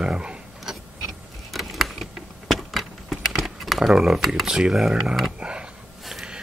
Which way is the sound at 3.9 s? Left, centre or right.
Centre.